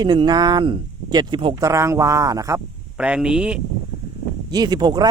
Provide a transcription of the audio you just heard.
1 งาน 76 ตารางวานะครับ แปลงนี้ 26 ไร่